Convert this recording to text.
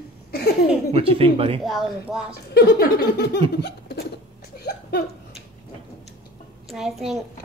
What you think, buddy? That was a blast. I think.